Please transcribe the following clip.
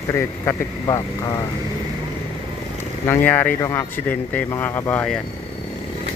Street, Katigbak. Nangyari itong aksidente, mga kabayan.